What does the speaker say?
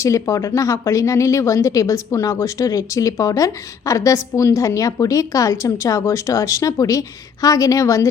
Chilli ಪೌಡರ್ನ ಹಾಕ್ಕೊಳ್ಳಿ. ನಾನಿಲ್ಲಿ 1 ಟೇಬಲ್ ಸ್ಪೂನ್ ಆಗೋಷ್ಟು red chilli powder, ಅರ್ಧ ಸ್ಪೂನ್ ಧನಿಯಾ ಪುಡಿ, ಕಾಲು ಚಮಚ ಆಗೋಷ್ಟು ಅರಿಶಿನ ಪುಡಿ, ಹಾಗೆಯೇ 1